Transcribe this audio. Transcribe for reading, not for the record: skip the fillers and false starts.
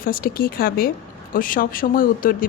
ব্রেকফাস্টে কী খাবে, ও সব সময় উত্তর দিবে।